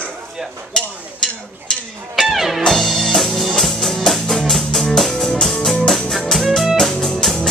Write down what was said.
Yeah. 1, 2, 3.